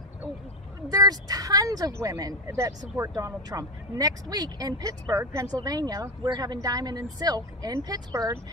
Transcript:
There's tons of women that support Donald Trump. Next week in Pittsburgh, Pennsylvania, we're having Diamond and Silk in Pittsburgh.